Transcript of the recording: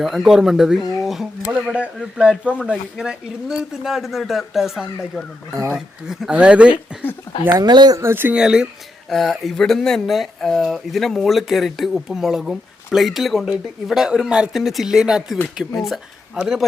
എനിക്ക് ഓർമ്മയുണ്ടത്. ഓ, നമ്മളിവിടെ ഒരു പ്ലാറ്റ്ഫോം ഉണ്ടാക്കി, ഇങ്ങനെ ഇരുന്ന് തിന്നാൻ പറ്റുന്ന ഒരു സാധനം ഉണ്ടാക്കി ഓർമ്മ. അതായത് ഞങ്ങള് എന്ന് വെച്ച് കഴിഞ്ഞാല് ഇവിടുന്ന് തന്നെ ഇതിനെ മുകളിൽ കയറിയിട്ട് ഉപ്പും മുളകും പ്ലേറ്റിൽ കൊണ്ടുപോയിട്ട് ഇവിടെ ഒരു മരത്തിന്റെ ചില്ലേനകത്ത് വെക്കും. മീൻസ് അതിനെ.